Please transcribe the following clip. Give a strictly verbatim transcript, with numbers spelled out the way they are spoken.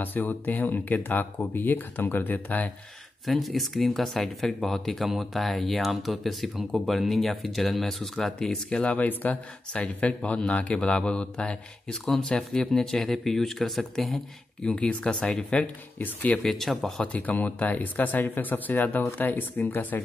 से होते हैं उनके दाग को भी ये ख़त्म कर देता है। फ्रेंड्स, इस क्रीम का साइड इफ़ेक्ट बहुत ही कम होता है। ये आमतौर पर सिर्फ हमको बर्निंग या फिर जलन महसूस कराती है। इसके अलावा इसका साइड इफ़ेक्ट बहुत ना के बराबर होता है। इसको हम सेफली अपने चेहरे पे यूज कर सकते हैं क्योंकि इसका साइड इफ़ेक्ट इसकी अपेक्षा बहुत ही कम होता है। इसका साइड इफ़ेक्ट सबसे ज़्यादा होता है इस क्रीम का साइड।